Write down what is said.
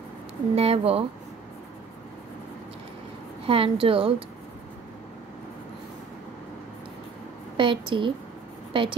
Never handled petty.